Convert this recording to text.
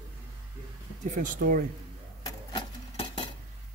Different story.